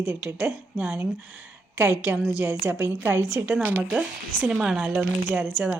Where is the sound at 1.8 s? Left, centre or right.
Right.